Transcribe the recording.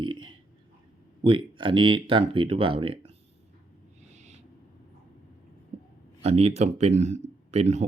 อุ้ยอันนี้ตั้งผิดหรือเปล่าเนี่ย อันนี้ต้องเป็น